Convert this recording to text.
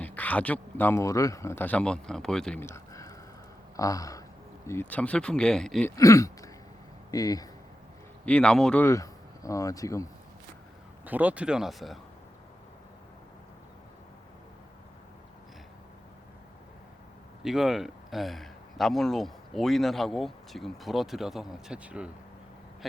가죽나무를 다시 한번 보여드립니다. 아, 이게 참 슬픈 게 이 나무를 지금 부러뜨려 놨어요. 이걸 나물로 오인을 하고 지금 부러뜨려서 채취를.